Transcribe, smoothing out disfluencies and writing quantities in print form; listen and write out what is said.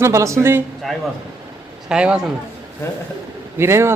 బలస్తుంది. చాయ్ వాసన. చాయ్ వాసన, బిర్యానీ.